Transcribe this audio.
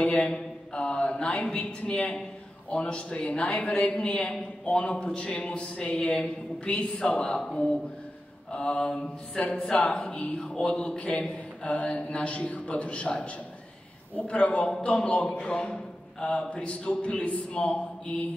Je najbitnije, ono što je najvrednije, ono po čemu se je upisala u srca i odluke naših potrošača. Upravo tom logikom pristupili smo i